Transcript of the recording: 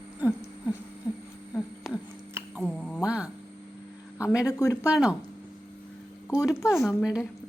ഉമ്മ, അമ്മയുടെ കുരുപ്പാണോ? കുരുപ്പാണോ അമ്മയുടെ?